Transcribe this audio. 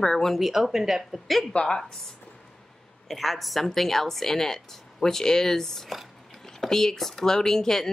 When we opened up the big box, it had something else in it, which is the Exploding Kittens.